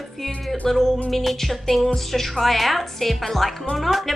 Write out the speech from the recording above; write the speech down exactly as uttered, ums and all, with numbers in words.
A few little miniature things to try out, see if I like them or not.